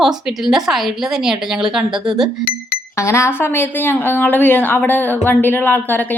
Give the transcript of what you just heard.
ഹോസ്പിറ്റലിന്റെ സൈഡിൽ തന്നെയാട്ടോ ഞങ്ങൾ കണ്ടത് ഇത്. അങ്ങനെ ആ സമയത്ത് ഞങ്ങളുടെ അവിടെ വണ്ടിയിലുള്ള ആൾക്കാരൊക്കെ.